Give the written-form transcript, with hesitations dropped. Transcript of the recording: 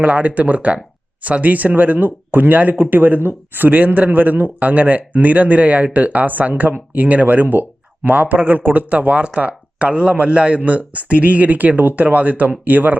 ആടിത്തിമിർക്കാൻ സതീശൻ വരുന്നു, കുഞ്ഞാലിക്കുട്ടി വരുന്നു, സുരേന്ദ്രൻ വരുന്നു. അങ്ങനെ നിരനിരയായിട്ട് ആ സംഘം ഇങ്ങനെ വരുമ്പോൾ മാപ്രകൾ കൊടുത്ത വാർത്ത കള്ളമല്ല എന്ന് സ്ഥിരീകരിക്കേണ്ട ഉത്തരവാദിത്തം ഇവർ